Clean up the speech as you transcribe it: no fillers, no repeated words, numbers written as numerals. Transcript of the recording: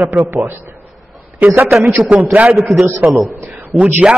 Proposta. Exatamente o contrário do que Deus falou. O diabo